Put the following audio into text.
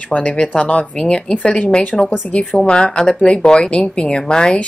Podem ver, tá novinha. Infelizmente eu não consegui filmar a da Playboy limpinha, mas